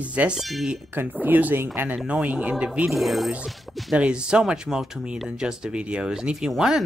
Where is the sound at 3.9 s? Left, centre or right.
Centre.